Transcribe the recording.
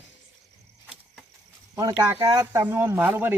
પણ કાકા, તમે આમ મારા ઉપર.